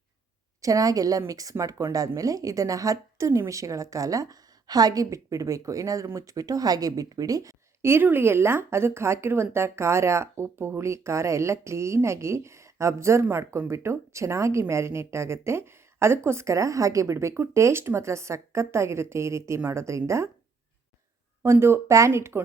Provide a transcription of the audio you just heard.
ಚೆನ್ನಾಗೆಲ್ಲ mix ಮಾಡ್ಕೊಂಡಾದಮೇಲೆ ಇದನ್ನು 10 ನಿಮಿಷಗಳ ಕಾಲ ಹಾಗೆ ಬಿಟ್ಬಿಡಬೇಕು. ಏನಾದರೂ ಮುಚ್ಚಿಬಿಟ್ಟು ಹಾಗೆ ಬಿಟ್ಬಿಡಿ. ಈರುಳ್ಳಿ ಎಲ್ಲ ಅದಕ್ಕೆ ಹಾಕಿರುವಂಥ ಖಾರ, ಉಪ್ಪು, ಹುಳಿ, ಖಾರ ಎಲ್ಲ ಕ್ಲೀನಾಗಿ ಅಬ್ಸರ್ವ್ ಮಾಡ್ಕೊಂಡ್ಬಿಟ್ಟು ಚೆನ್ನಾಗಿ ಮ್ಯಾರಿನೇಟ್ ಆಗುತ್ತೆ. ಅದಕ್ಕೋಸ್ಕರ ಹಾಗೆ ಬಿಡಬೇಕು. ಟೇಸ್ಟ್ ಮಾತ್ರ ಸಖತ್ತಾಗಿರುತ್ತೆ ಈ ರೀತಿ ಮಾಡೋದ್ರಿಂದ. ಒಂದು ಪ್ಯಾನ್ ಇಟ್ಕೊಂಡು.